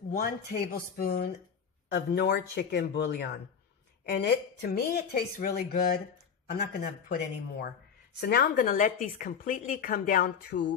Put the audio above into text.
1 tablespoon of Knorr chicken bouillon. And to me, it tastes really good. I'm not gonna put any more. So now I'm gonna let these completely come down to